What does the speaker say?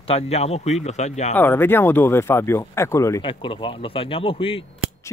Tagliamo qui, lo tagliamo. Allora, vediamo dove, Fabio. Eccolo lì. Eccolo qua, lo tagliamo qui.